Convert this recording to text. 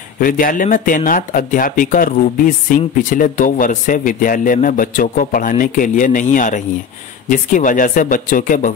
विद्यालय में तैनात अध्यापिका रूबी सिंह पिछले 2 वर्ष से विद्यालय में बच्चों को पढ़ाने के लिए नहीं आ रही हैं, जिसकी वजह से बच्चों के।